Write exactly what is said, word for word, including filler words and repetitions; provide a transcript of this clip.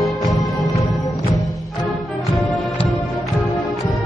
(no speech)